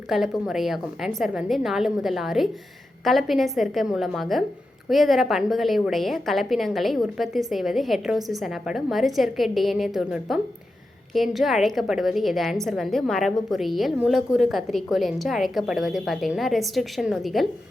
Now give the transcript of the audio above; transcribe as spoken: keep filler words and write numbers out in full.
கலப்பு முறையாகும். ஆன்சர் வந்து நாலு முதல் ஆறு. கலப்பின சேர்க்கை மூலமாக உயர்தர பண்புகளை உடைய கலப்பினங்களை உற்பத்தி செய்வது ஹெட்ரோசிஸ் எனப்படும். மறுசேர்க்கை டிஎன்ஏ தொழில்நுட்பம் என்று அழைக்கப்படுவது எது? ஆன்சர் வந்து மரபு பொறியியல். மூலக்கூறு கத்திரிக்கோல் என்று அழைக்கப்படுவது பார்த்திங்கன்னா ரெஸ்ட்ரிக்ஷன் நொதிகள்.